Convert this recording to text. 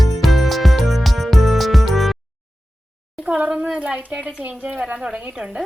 കളറൊന്ന് ലൈറ്റായിട്ട് ചേഞ്ച് ആയി വരാൻ തുടങ്ങിയിട്ടുണ്ട്.